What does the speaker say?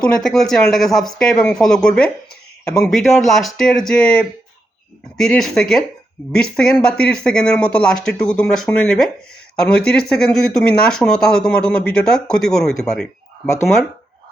নতুন হয়ে থাকলে চ্যানেলটাকে সাবস্ক্রাইব এবং ফলো করবে এবং ভিডিওর লাস্টের যে 30 সেকেন্ড, 20 সেকেন্ড বা 30 সেকেন্ডের মতো লাস্টেরটুকু তোমরা শুনে নেবে, কারণ ওই 30 সেকেন্ড যদি তুমি না শোনো তাহলে তোমার জন্য ভিডিওটা ক্ষতিকর হইতে পারে বা তোমার।